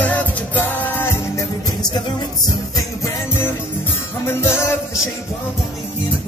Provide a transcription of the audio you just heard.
Love with your body, and every day discovering something brand new. I'm in love with the shape of one.